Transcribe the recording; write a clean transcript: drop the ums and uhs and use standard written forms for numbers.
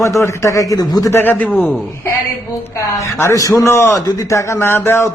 তোমার টাকা কি ভূতে টাকা দিব? আরে বোকা। আরে শোনো, যদি টাকা না দাও।